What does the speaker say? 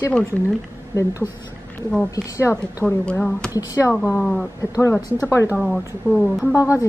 씹어주는 멘토스. 이거 빅시아 배터리고요. 빅시아가 배터리가 진짜 빨리 닳아가지고 한 바가지